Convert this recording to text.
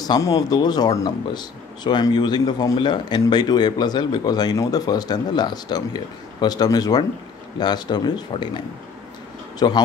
Sum of those odd numbers. So I am using the formula n by 2 a plus l because I know the first and the last term here. First term is 1, last term is 49. So how